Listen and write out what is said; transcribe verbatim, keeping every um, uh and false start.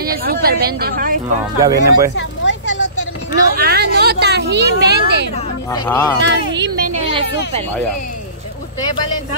En el súper venden. No, ya vienen pues. No, ah, no, Tajín venden. Ajá. Tajín venden en el súper. Vaya. Usted, Valentín.